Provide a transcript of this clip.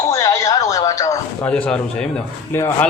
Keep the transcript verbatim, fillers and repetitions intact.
આજે સારું છે વાતાવરણ. આજે સારું છે એમ ને? એટલે હાલ.